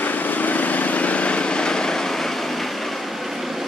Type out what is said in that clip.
(no speech)